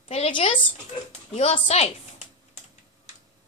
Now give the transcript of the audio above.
Villagers, you are safe.